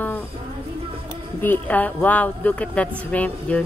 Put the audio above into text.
Wow, look at that shrimp, dude.